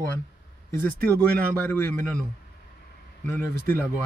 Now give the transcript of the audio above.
On. Is it still going on, by the way? I don't know. I don't know if it's still a go on.